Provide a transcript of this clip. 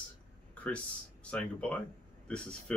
Chris saying goodbye. This is Phil.